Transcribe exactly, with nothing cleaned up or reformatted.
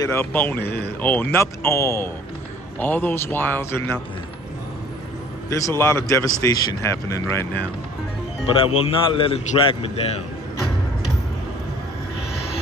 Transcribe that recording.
A bonus. Oh, nothing. Oh, all those wilds and nothing. There's a lot of devastation happening right now, but I will not let it drag me down.